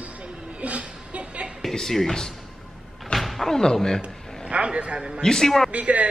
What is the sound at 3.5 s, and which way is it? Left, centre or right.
Speech, centre.